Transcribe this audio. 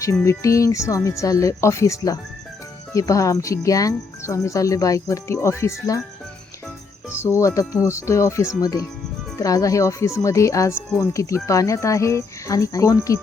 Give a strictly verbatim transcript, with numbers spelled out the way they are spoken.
Meeting. So आम्ही चाललोय ऑफिसला. हे पहा आमची गँग. सो आम्ही चाललोय बाईकवरती ऑफिसला. सो आता पोहोचतोय ऑफिसमध्ये. तर आज आहे ऑफिसमध्ये, आज कोण किती पाण्यात आहे आणि कोण किती.